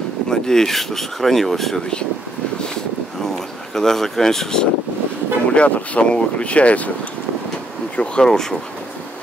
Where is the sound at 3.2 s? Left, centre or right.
Centre.